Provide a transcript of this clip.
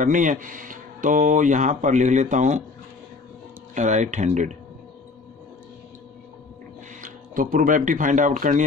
करनी है। तो यहाँ पर लिख लेता हूँ राइट हैंडेड। तो probability find out करनी है।